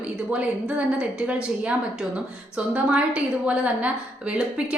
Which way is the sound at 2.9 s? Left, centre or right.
Centre.